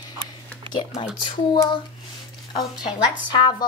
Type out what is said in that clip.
Get my tool. Okay, let's have a